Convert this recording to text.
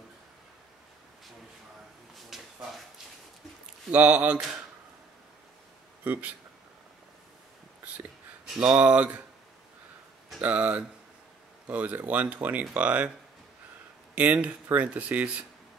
Log, oops, let's see, log, what was it, 125, end parentheses.